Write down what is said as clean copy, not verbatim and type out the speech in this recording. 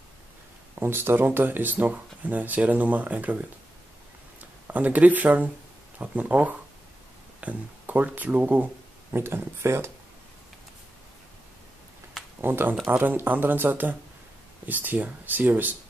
Und darunter ist noch eine Seriennummer eingraviert. An den Griffschalen hat man auch ein Colt-Logo mit einem Pferd. Und an der anderen Seite ist hier Series.